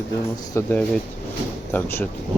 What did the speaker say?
99. Также тут.